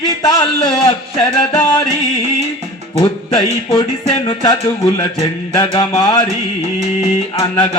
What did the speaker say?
జీవితాల్లో అక్షరదారి పొద్దై పొడిసెను చదువుల జెండగా మారి అనగా.